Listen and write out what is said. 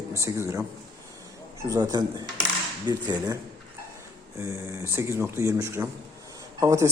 78 gram. Şu zaten 1 TL. 8.23 gram. Hava testi.